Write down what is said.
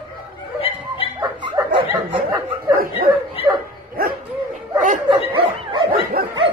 (no speech)